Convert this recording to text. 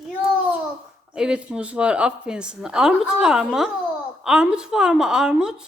Yok. Evet, muz var. Aferin sana. Armut var mı? Yok. Armut var mı? Armut?